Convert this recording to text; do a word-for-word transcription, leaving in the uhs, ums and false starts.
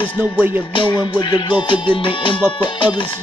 There's no way of knowing where the road for them may end, while for others.